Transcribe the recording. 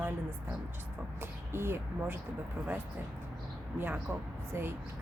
Наставничество і може тебе провести м'яко в цей.